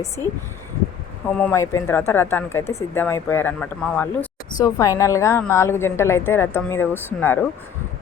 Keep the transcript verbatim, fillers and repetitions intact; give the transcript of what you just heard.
హోమం అయిపోయిన తర్వాత రథానికి అయితే సిద్ధమైపోయారనమాట మా వాళ్ళు. సో ఫైనల్గా నాలుగు జంటలు అయితే రథం మీద కూర్చున్నారు.